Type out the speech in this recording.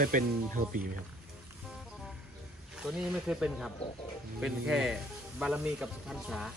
ยเป็นเฮอร์ปีไหมครับ ตัวนี้ไม่เคยเป็นครับ เป็นแค่บารมีกับสุพรรษา